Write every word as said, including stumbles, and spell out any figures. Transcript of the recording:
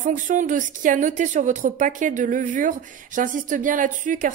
En fonction de ce qu'il y a noté sur votre paquet de levure, j'insiste bien là-dessus car